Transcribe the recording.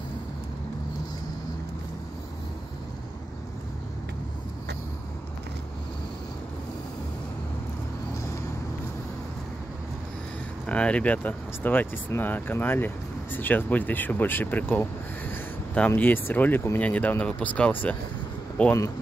Ребята, оставайтесь на канале. Сейчас будет еще больше прикол. Там есть ролик, у меня недавно выпускался. Он.